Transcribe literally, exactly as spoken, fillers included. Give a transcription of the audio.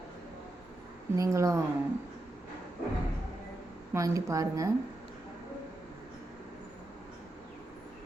நீங்களும் வாங்கி பாருங்கள்.